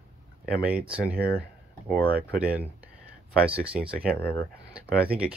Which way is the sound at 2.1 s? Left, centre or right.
Right.